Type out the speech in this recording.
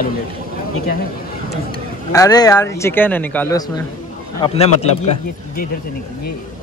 ये क्या है? अरे यार चिकन है, निकालो इसमें अपने मतलब का। ये इधर से निकल, ये।